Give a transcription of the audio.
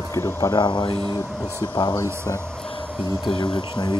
Dopadávají, dosypávají se. Vidíte, že už začínají.